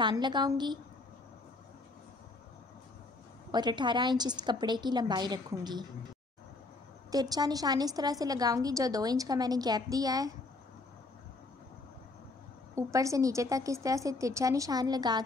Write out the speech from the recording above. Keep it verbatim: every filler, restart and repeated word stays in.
लगाऊंगी और अठारह इंच इस कपड़े की लंबाई रखूँगी। तिरछा निशान इस तरह से लगाऊंगी, जो दो इंच का मैंने गैप दिया है, ऊपर से नीचे तक इस तरह से तिरछा निशान लगा।